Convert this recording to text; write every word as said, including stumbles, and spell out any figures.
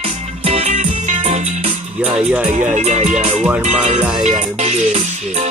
Yeah, yeah, yeah, yeah, yeah. One man lion, bless it.